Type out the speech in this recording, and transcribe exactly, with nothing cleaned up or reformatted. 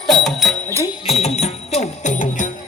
ത ധി ധി.